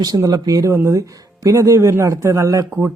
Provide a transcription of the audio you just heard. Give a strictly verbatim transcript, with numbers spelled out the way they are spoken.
എന്നുള്ള പേര് വന്നത്. പിന്നെ അതേ വരുന്ന അടുത്ത നല്ല.